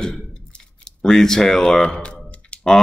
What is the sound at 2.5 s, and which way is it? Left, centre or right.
Typing, left.